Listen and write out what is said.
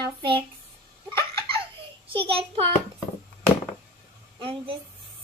Now fix. She gets pops. And this.